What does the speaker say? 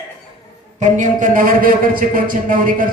पण नेमकं नवरदेवकडचे कोणचे, नवरीकडचे.